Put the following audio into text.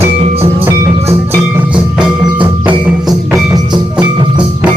(no speech)